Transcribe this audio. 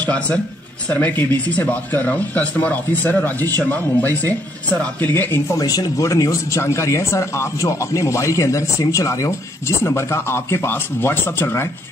नमस्कार sir. Sir मैं KBC से बात कर रहा हूँ, कस्टमर ऑफिसर राजेश शर्मा मुंबई से। सर आपके लिए information good news जानकारी है। सर आप जो अपने मोबाइल के अंदर सिम चला रहे हो, जिस नंबर का आपके पास व्हाट्सअप चल रहा है,